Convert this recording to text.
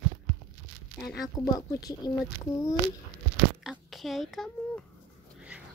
Dan aku bawa kucing imutku. Oke, kamu.